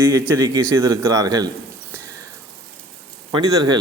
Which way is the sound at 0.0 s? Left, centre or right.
Centre.